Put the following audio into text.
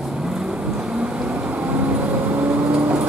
(no speech)